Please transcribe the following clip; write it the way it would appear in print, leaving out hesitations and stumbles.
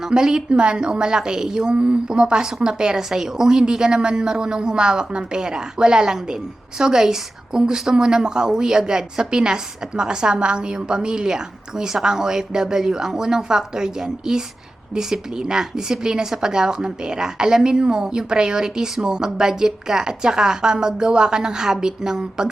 Maliit man o malaki yung pumapasok na pera sa'yo, kung hindi ka naman marunong humawak ng pera, wala lang din. So guys, kung gusto mo na makauwi agad sa Pinas at makasama ang iyong pamilya, kung isa kang OFW, ang unang factor dyan is disiplina. Disiplina sa paghawak ng pera. Alamin mo yung priorities mo, mag-budget ka, at saka maggawa ka ng habit ng pag